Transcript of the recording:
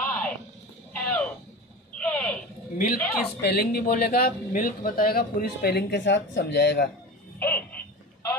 Milk की spelling भी बोलेगा, मिल्क बताएगा, पूरी स्पेलिंग के साथ समझाएगा।